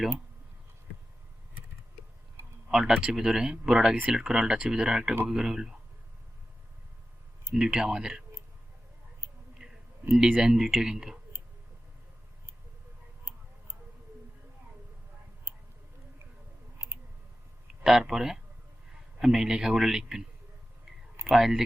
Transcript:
Alter চেপে ধরে পুরোটাকে select করে অল্টার চেপে ধরে আরেকটা কপি করে ফেলবো। দুইটা আমাদের ডিজাইন দুইটা কিন্তু। তারপরে আপনি এই লেখাগুলো লিখবেন। ফাইল।